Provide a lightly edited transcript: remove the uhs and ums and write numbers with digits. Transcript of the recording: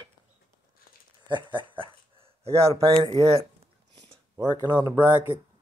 I got to paint it yet. Working on the bracket.